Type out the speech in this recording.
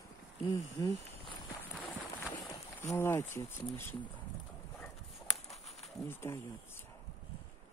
Угу. Молодец, Мишенька. Не сдается.